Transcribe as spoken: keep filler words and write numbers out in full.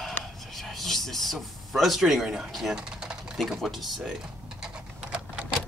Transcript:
It's just it's so frustrating right now. I can't think of what to say.